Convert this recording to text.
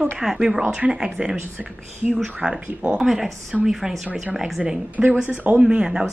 Cat. We were all trying to exit and it was just like a huge crowd of people. Oh my god, I have so many funny stories from exiting. There was this old man that was